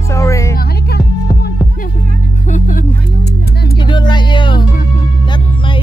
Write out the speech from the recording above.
Sorry. Halika. He don't like you. Not my.